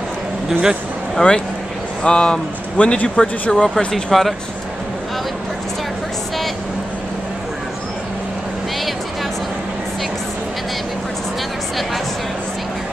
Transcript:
You doing good? All right. When did you purchase your Royal Prestige products? We purchased our first set May of 2006, and then we purchased another set last year at the same year.